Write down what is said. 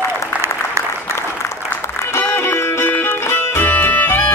(no speech)